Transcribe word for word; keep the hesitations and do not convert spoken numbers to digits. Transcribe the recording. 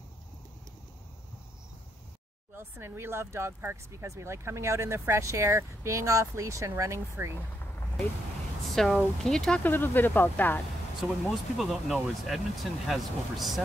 Wilson, and we love dog parks because we like coming out in the fresh air, being off leash and running free. So can you talk a little bit about that? So what most people don't know is Edmonton has over